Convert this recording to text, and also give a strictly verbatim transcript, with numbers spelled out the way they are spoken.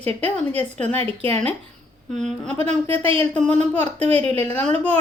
വെച്ചിട്ട് ഒന്ന് ജസ്റ്റ് ഒന്ന് അടിക്കുകയാണ്. അപ്പോൾ നമുക്ക് തയ്യൽ തുമ്പൊന്നും പുറത്ത് വരില്ലല്ലോ. നമ്മൾ.